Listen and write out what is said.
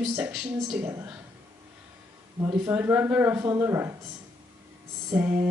Sections together. Modified rumba off on the right.